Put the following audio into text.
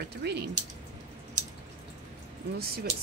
The reading. We'll see what